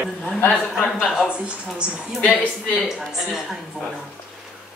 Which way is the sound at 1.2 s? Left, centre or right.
Centre.